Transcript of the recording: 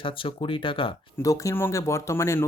720 টাকা। দক্ষিণবঙ্গে বর্তমানে।